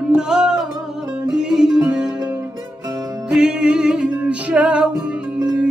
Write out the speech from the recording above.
Nalîne dil şewî.